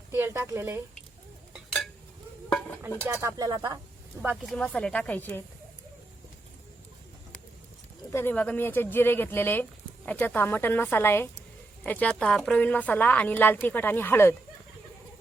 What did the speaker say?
तेल टाकलेलं आहे आणि त्यात आपल्याला आता बाकीचे मसाले टाकायचे आहेत. तर हे बघा, मी याच्यात जिरे घेतलेले आहे, याच्यात हा मटन मसाला आहे, याच्यात हा प्रवीण मसाला आणि लाल तिखट आणि हळद.